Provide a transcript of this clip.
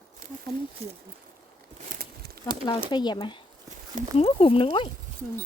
ถ้าเขาไม่เขี่ย เราช่วยเหยียบไหมหูขุมหนึ่งโอ้ย